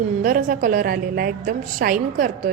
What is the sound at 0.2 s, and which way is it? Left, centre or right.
A woman's voice, right.